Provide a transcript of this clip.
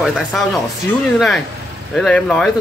Tại sao nhỏ xíu như thế này? Đấy là em nói.